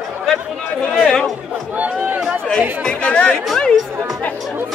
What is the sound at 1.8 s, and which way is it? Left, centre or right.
Speech, right.